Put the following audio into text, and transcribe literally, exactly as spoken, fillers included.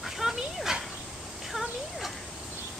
Come here. Come here.